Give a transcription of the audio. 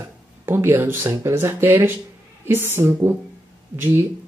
Bombeando sangue pelas artérias e 5 de